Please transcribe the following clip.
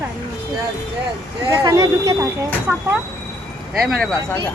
যেখানে ঢুকে থাকে ছাতা। এই মেরে বাস।